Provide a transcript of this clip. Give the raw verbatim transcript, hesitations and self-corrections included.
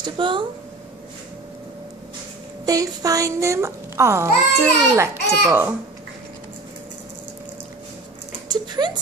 They find them all delectable. To Prince.